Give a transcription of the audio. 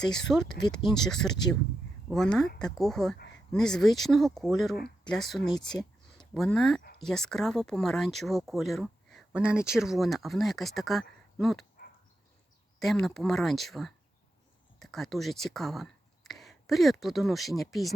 Цей сорт від інших сортів. Вона такого незвичного кольору для суниці. Вона яскраво помаранчевого кольору. Вона не червона, а вона якась така, ну, темно-помаранчева. Така дуже цікава. Період плодоношення пізній.